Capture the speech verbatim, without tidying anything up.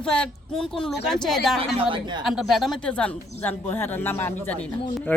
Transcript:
কোন কোন লোক আনছে এটা আমার আমরা বেড়ামেতে জান জানবো, হ্যাঁ নাম আমি জানি না।